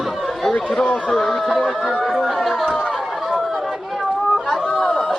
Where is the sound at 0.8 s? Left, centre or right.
Left.